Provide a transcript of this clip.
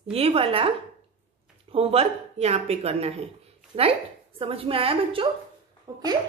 ये वाला होमवर्क यहाँ पे करना है, राइट? समझ में आया बच्चों? ओके।